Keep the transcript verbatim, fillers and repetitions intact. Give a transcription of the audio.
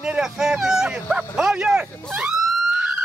Éléphant puis dire: Oh vieux!